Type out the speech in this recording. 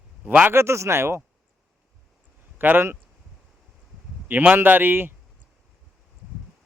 वागतच नाही हो. कारण इमानदारी.